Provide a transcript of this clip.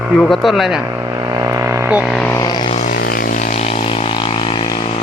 อยู่กับต้นอะไรเนี่ย กก